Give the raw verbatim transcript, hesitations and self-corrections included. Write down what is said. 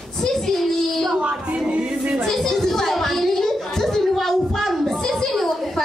Sisi ni sisi si wa dini, Sisi ni wa ufalme. Sisi ni wa.